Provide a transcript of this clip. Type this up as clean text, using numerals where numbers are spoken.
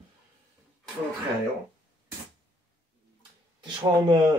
Van het geheel. Het is gewoon.